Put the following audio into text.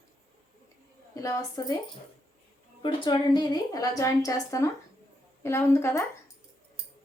ఇలా వస్తుంది. ఇప్పుడు చూడండి, ఇది ఎలా జాయింట్ చేస్తానో. ఇలా ఉంది కదా.